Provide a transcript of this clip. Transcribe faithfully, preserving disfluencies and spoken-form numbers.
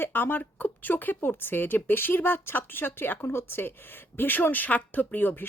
আমার খুব চোখে পড়ছে যে বেশিরভাগ ছাত্রছাত্রী এখন হচ্ছে ভীষণ স্বার্থপ্রিয়।